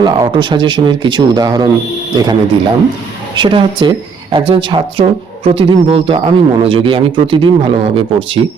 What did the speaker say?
Auto সাজেশনের কিছু উদাহরণ এখানে দিলাম। সেটা হচ্ছে, একজন ছাত্র প্রতিদিন বলতো আমি মনোযোগী, আমি প্রতিদিন ভালোভাবে পড়ছি।